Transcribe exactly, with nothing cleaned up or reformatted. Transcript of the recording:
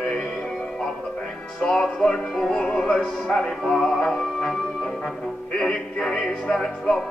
On the banks of the cool Shalimar, he gazed at the